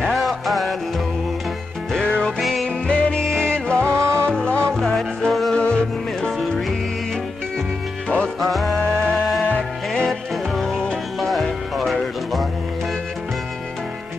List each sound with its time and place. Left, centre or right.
0.0 s music: centre
1.9 s music: centre
2.4 s music: centre
2.9 s music: centre
3.9 s music: right
4.3 s music: centre
5.5 s music: centre
8.4 s music: centre
9.6 s music: centre